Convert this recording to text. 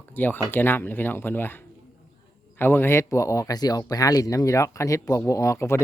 เกี่ยวข้าวเกี่ยวน้ำเลยพี่น้องเพิ่นว่า ถ้าเบิ่งเฮ็ดปวกออกก็สิออกไปหาหลิ้นน้ำอยู่ดอกคันเฮ็ดปวกบ่ออกก็บ่ได้